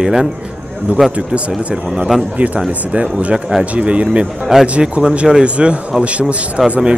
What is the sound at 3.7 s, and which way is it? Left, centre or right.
Speech, right.